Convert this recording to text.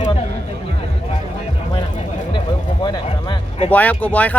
โกบอยครับ โกบอยครับ